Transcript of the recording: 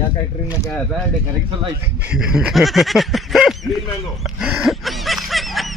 Catering में क्या है, bed. Green mango.